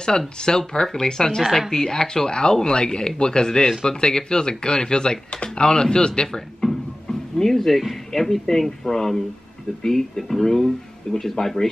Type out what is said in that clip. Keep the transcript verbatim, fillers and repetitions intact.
Sounds so perfectly. It sounds just like the actual album, like, well, because it is. But it's like it feels like good. It feels like, I don't know. It feels different. Music, everything from the beat, the groove, which is vibration.